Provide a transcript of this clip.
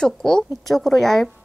주고 이쪽으로 얇게.